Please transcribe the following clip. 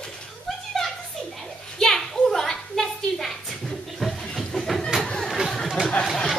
Would you like to see them? Yeah, all right, let's do that.